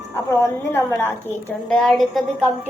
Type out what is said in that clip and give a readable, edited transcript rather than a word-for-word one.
അപ്പോൾ ഒന്ന് നമ്മളാക്കിയിട്ടുണ്ട്. അടുത്തത് കം.